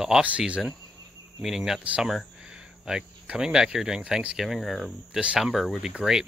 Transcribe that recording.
The off season, meaning not the summer, like coming back here during Thanksgiving or December would be great.